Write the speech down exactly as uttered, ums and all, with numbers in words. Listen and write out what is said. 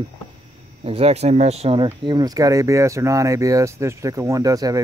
Exact same master cylinder, even if it's got A B S or non-A B S, this particular one does have A